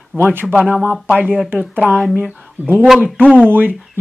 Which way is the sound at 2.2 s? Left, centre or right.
Centre.